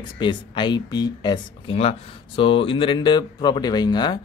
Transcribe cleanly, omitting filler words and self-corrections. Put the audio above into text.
Space IPS, ஓகேங்களா? So இந்த ரெண்டு ப்ராப்பர்ட்டி வைங்க.